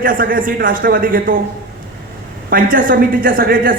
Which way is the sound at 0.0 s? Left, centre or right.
Right.